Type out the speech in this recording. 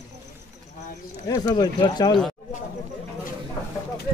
ये सब है थोड़ा चावल।